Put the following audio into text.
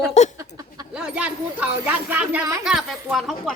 แล้วย่านผู้เฒ่าย่านสร้างย่านบ่กล้าไปกวน เขากวน